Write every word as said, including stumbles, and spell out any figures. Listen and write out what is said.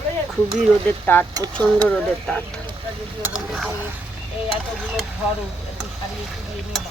খুবই রোদের তাপ, প্রচণ্ড রোদের তাপ। এই এতগুলো ঘর একটু সারিয়ে সুরিয়ে নিয়ে।